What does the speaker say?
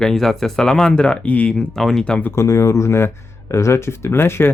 Organizacja Salamandra i oni tam wykonują różne rzeczy w tym lesie.